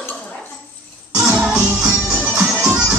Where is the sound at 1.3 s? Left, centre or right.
Centre.